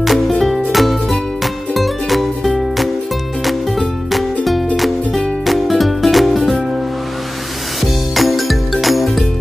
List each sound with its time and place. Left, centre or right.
0.0 s music: centre
7.8 s music: centre